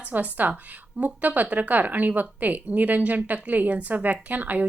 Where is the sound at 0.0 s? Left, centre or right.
Right.